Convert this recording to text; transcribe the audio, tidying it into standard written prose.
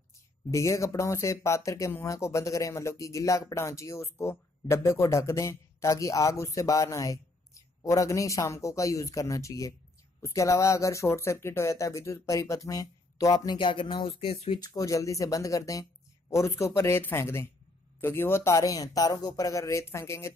भीगे कपड़ों से पात्र के मुंह को बंद करें, मतलब कि गिल्ला कपड़ा होना चाहिए, उसको डब्बे को ढक दें ताकि आग उससे बाहर ना आए। और अग्निशामकों का यूज करना चाहिए। उसके अलावा अगर शॉर्ट सर्किट हो जाता है विद्युत परिपथ में तो आपने क्या करना है, उसके स्विच को जल्दी से बंद कर दें और उसके ऊपर रेत फेंक दें, क्योंकि वो तारें हैं, तारों के ऊपर अगर रेत फेंकेंगे।